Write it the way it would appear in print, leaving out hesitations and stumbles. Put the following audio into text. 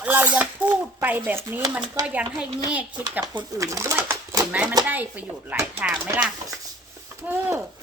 เรายังพูดไปแบบนี้มันก็ยังให้แง่คิดกับคนอื่นด้วย เห็นไหมมันได้ประโยชน์หลายทางไหมล่ะ เออ